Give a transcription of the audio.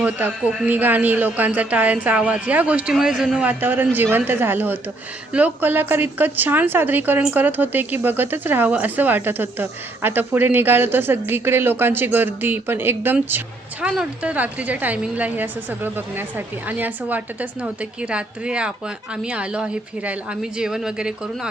होता. कोकणी गाणी, लोकांचा टाळ्यांचा आवाज या गोष्टीमुळे जुनं वातावरण जिवंत झालं होतं. लोक कलाकार इतकं छान सादरीकरण करत होते की बघतच राहावं असं वाटत होतं. आता पुढे निघालं तर सगळीकडे लोकांची गर्दी, पण एकदम छान वाटतं रात्रीच्या टायमिंगला हे असं सगळं बघण्यासाठी. आणि असं वाटतच नव्हतं की रात्री आम्ही आलो आहे फिरायला. आम्ही जेवण वगैरे करून.